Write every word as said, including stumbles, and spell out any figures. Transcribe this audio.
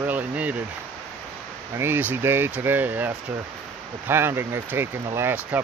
Really needed an easy day today after the pounding they've taken the last couple.